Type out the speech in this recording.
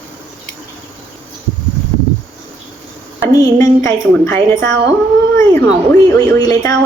วันนี้นึ่งไก่สมุนไพรนะเจ้า โอ้ย หอมอุ้ยอุ้ยอุ้ยเลยเจ้า